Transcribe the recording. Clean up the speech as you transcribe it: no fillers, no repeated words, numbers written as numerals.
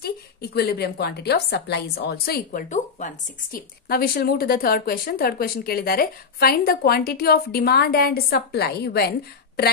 Equilibrium quantity of supply is also equal to 160. Now we shall move to the third question. Third question ಕೇಳಿದ್ದಾರೆ, find the quantity of demand and supply when